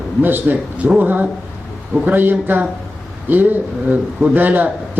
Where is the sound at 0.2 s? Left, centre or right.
Right.